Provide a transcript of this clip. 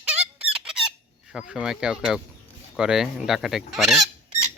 সবসময় কেউ কেউ করে, ডাকাডাকি করে।